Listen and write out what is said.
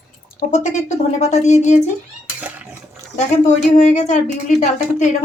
ওপর থেকে একটু ধনেপাতা দিয়ে দিয়েছি। দেখেন তৈরি হয়ে গেছে। আর বিউলির ডালটা কিন্তু এরকম।